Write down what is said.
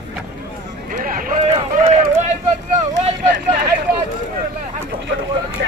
وعباد الله وعباد الله.